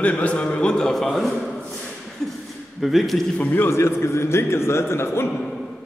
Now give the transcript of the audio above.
Problem ist, wenn wir runterfahren, bewegt sich die von mir aus jetzt gesehen linke Seite nach unten.